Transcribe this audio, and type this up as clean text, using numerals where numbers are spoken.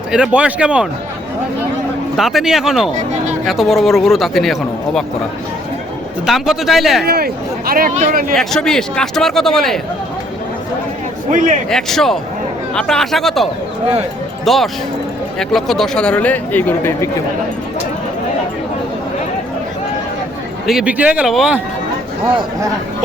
এটা বয়স কেমন? দাঁতে নিয়ে এখনো? এত বড় বড় গরু দাঁতে নিয়ে এখনো, অবাক করা। তো দাম কত চাইলে? 120। কাস্টমার কত বলে? 100। আপনার আশা কত? 10। 1,10,000 হলে এই গরুটি বিক্রি হবে। এটা কি বিক্রি হয়ে গেল বাবা?